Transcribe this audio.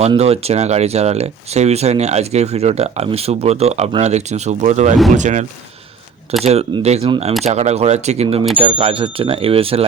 বন্ধ হচ্ছে না গাড়ি চালালে, সেই বিষয় নিয়ে আজকের ভিডিওটা। আমি সুব্রত, আপনারা দেখছেন সুব্রত বাইক চ্যানেল। তো দেখুন, আমি চাকাটা ঘোরাচ্ছি কিন্তু মিটার কাজ হচ্ছে না, এবিএসের।